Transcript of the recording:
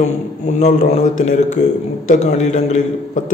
முன்னாள் இராணுவத்தினருக்கு முத்த காலியிடங்களில் 10.